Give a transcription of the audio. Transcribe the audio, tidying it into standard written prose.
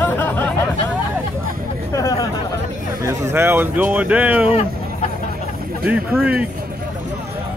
This is how it's going down. Deep Creek.